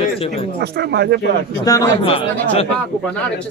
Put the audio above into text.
Ma stai male, sta normale.